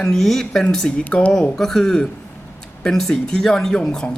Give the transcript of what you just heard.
อันนี้เป็นสีโกก็คือ เป็นสีที่ยอดนิยมของ